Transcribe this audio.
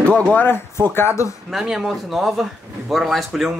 Tô agora focado na minha moto nova e bora lá escolher um